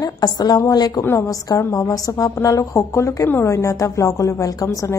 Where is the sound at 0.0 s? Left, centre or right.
Left.